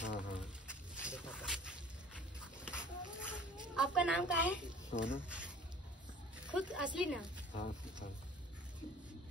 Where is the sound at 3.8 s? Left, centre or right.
Centre.